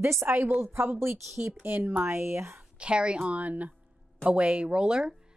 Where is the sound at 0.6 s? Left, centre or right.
Right.